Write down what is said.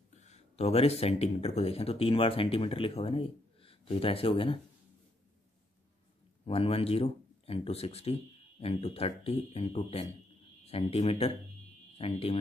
तो अगर इस सेंटीमीटर को देखें तो 3 बार सेंटीमीटर लिखा हुआ है ना ये, तो ये तो ऐसे हो गया ना, 110 into 60 into 30 into 10 centimetre centimetre.